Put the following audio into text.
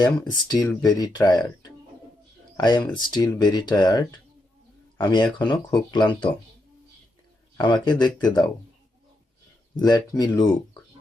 Am still very tired. I am still very tired. আমি এখনও খুব ক্লান্ত। আমাকে দেখতে দাও। Let me look.